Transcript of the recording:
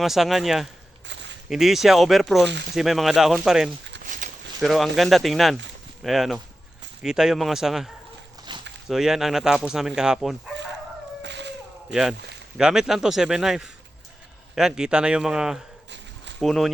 Sanga niya. Hindi siya overprone kasi may mga dahon pa rin. Pero ang ganda tingnan. Ayan o. Kita yung mga sanga. So yan ang natapos namin kahapon. Yan. Gamit lang to 7 knife. Yan, kita na yung mga puno niya.